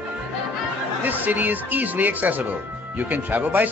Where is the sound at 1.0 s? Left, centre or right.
Right.